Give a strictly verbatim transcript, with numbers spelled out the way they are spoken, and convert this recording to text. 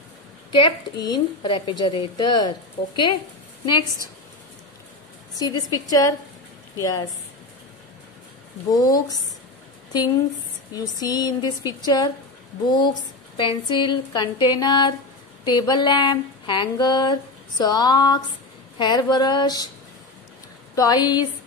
Kept in refrigerator. Okay. Next. See this picture? Yes. Books, things you see in this picture. Books, pencil, container, table lamp, hanger, socks, hairbrush, toys.